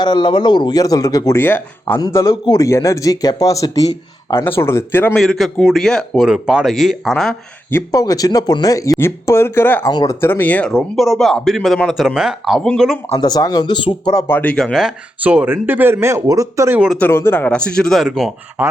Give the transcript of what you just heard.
லெவலில் ஒரு உயரத்தில் இருக்கக்கூடிய அந்த அளவுக்கு ஒரு எனர்ஜி, கெப்பாசிட்டி, என்ன சொல்கிறது, திறமை இருக்கக்கூடிய ஒரு பாடகி. ஆனால் இப்போ அவங்க சின்ன பொண்ணு, இப்போ இருக்கிற அவங்களோட திறமையை ரொம்ப ரொம்ப அபரிமிதமான திறமை. அவங்களும் அந்த சாங்கை வந்து சூப்பராக பாடியிருக்காங்க. ஸோ ரெண்டு பேருமே ஒருத்தரை ஒருத்தர் வந்து நாங்கள் ரசிச்சுட்டு தான் இருக்கோம்.